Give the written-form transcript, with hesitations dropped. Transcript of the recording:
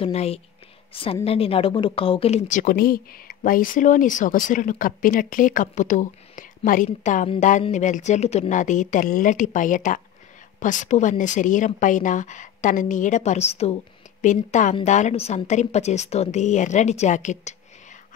ఉన్నాయి. సన్నని నడుమును కౌగిలించుకుని వయసులోని సొగసులను కప్పినట్లే కప్పుతూ మరింత అందాన్ని వెదజల్లుతున్నది తెల్లటి పయట. పసుపు వన్నె శరీరం పైన తన నీడ పరుస్తూ వింత అందాలను సంతరింపచేస్తోంది ఎర్రని జాకెట్.